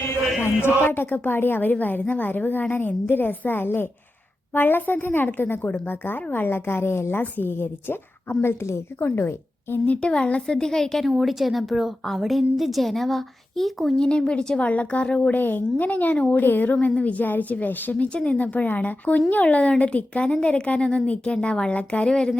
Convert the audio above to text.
വഞ്ചിപ്പാട്ടൊക്കെ പാടി അവർ വരുന്ന വരവ് കാണാൻ എന്ത് രസമല്ലേ. വള്ളസദ്യ നടത്തുന്ന കുടുംബക്കാർ വള്ളക്കാരെ എല്ലാം സ്വീകരിച്ച് അമ്പലത്തിലേക്ക് കൊണ്ടുപോയി. എന്നിട്ട് വള്ളസദ്യ കഴിക്കാൻ ഓടിച്ചെന്നപ്പോഴോ അവിടെ എന്ത് ജനവാ. ഈ കുഞ്ഞിനെ പിടിച്ച് വള്ളക്കാരുടെ കൂടെ എങ്ങനെ ഞാൻ ഓടി ഏറുമെന്ന് വിചാരിച്ച് വിഷമിച്ച് നിന്നപ്പോഴാണ് കുഞ്ഞുള്ളതുകൊണ്ട് തിക്കാനും തിരക്കാനൊന്നും നിൽക്കേണ്ട, വള്ളക്കാർ വരുന്ന.